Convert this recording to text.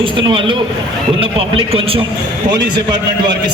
చూస్తున్న వాళ్ళు ఉన్న పబ్లిక్ కొంచెం పోలీస్ డిపార్ట్మెంట్ వారికి.